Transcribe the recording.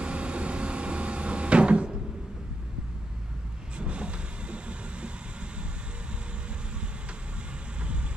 (no speech)